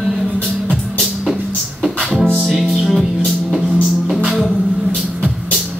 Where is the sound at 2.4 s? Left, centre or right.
Centre.